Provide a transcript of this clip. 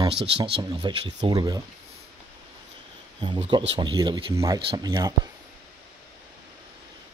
Honest, it's not something I've actually thought about. We've got this one here that we can make something up.